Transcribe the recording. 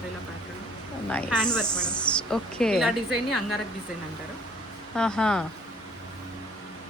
Pattern. Nice. Hand work madam. Okay. ఇలా design ని angrakha design అంటారు. ఆహా.